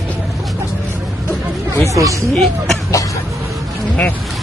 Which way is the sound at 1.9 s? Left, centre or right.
Right.